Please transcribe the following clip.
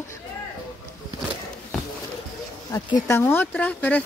Aquí están otras, pero